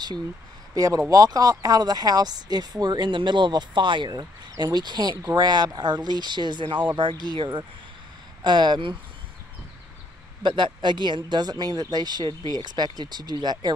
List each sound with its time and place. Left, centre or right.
0.7 s speech: right
10.4 s speech: right